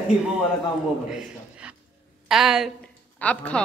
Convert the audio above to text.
वो वाला काम वो बड़ा इसका। आप खाओ।